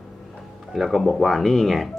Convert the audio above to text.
แล้วก็บอกว่านี่ไง